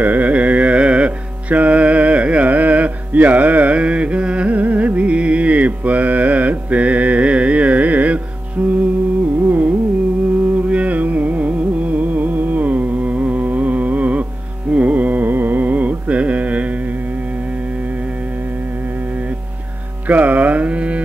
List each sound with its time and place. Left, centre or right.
0.0 s carnatic music: right
14.7 s music: right
20.1 s music: right